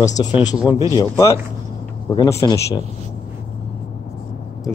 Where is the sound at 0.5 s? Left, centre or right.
Centre.